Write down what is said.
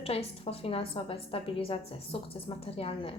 Bezpieczeństwo finansowe, stabilizacja, sukces materialny.